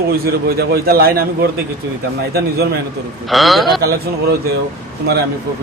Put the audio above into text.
কইছি রে বই, দেখো, ইটা লাইন আমি ঘরতে কিচ্ছু দিতাম না, ইটা নিজর মেহনতর উপরে। তুমি টেকা কালেকশন করো, দেও, তুমারে আমি প্রফিট।